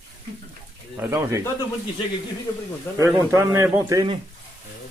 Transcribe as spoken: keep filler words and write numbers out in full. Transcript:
Vai dar um jeito. Todo mundo que chega aqui fica perguntando. Perguntando, né? É bom ter, né?